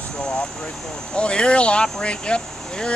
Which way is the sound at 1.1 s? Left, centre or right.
Left.